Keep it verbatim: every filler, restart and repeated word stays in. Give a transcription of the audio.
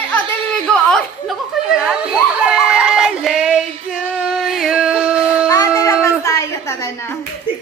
Ate, we will go out. Naku kayo. Happy birthday to you! Ate, labas tayo. Tara na.